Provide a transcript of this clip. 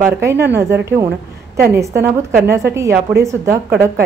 बारकाईनं नजर ठेवून त्या नेस्तनाबूत करण्यासाठी यापुढे सुद्धा कडक.